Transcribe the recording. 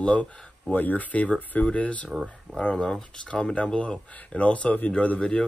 Below what your favorite food is, or I don't know, just comment down below. And also, if you enjoyed the video,